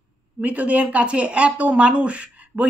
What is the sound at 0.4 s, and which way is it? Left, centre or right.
A woman's voice, right.